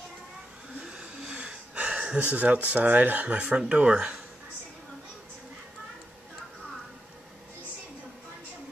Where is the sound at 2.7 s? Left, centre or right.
Right.